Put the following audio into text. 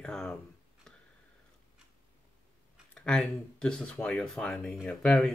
And this is why you're finding it very